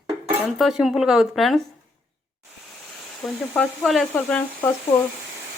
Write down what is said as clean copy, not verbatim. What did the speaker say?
ఎంతో సింపుల్గా అవుతుంది ఫ్రెండ్స్. కొంచెం పసుపు కూడా వేసుకోవాలి ఫ్రెండ్స్. పసుపు.